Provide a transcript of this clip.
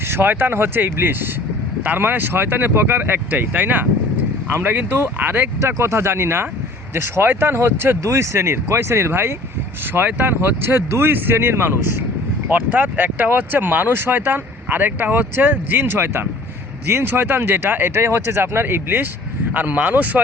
শয়তান হচ্ছে ইবলিশ, তার মানে শয়তানের প্রকার একটাই, তাই না? আমরা কিন্তু আরেকটা কথা জানি না যে শয়তান হচ্ছে দুই শ্রেণীর। কয় শ্রেণীর ভাই? শয়তান হচ্ছে দুই শ্রেণীর মানুষ, অর্থাৎ একটা হচ্ছে মানুষ শয়তান, আরেকটা হচ্ছে জিন শয়তান। জিন শয়তান যেটা, এটাই হচ্ছে যে আপনার ইবলিশ, আর মানুষ।